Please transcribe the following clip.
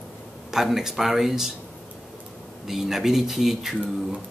Patent expiries, the inability to